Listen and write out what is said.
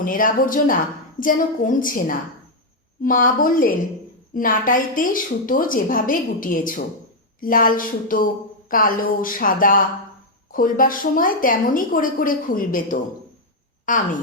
মনের আবর্জনা যেন কমছে না। মা বললেন, নাটাইতে সুতো যেভাবে গুটিয়েছ, লাল সুতো, কালো, সাদা, খোলবার সময় তেমনই করে করে খুলবে তো। আমি।